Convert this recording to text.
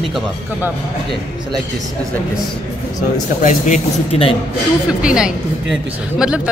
Kebab. Kebab. Okay, so like this, it is like this. So इसका price भी है 259। 259। 259 pieces. मतलब।